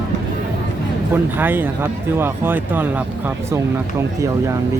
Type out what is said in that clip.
คนไทยนะครับ ที่ว่าคอยต้อนรับขับส่งนักท่องเที่ยวอย่างดี